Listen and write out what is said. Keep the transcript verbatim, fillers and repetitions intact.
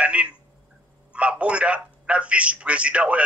Jeanine Mabunda na vice président oyo.